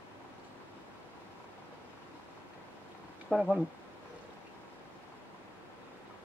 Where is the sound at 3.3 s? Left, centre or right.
Centre.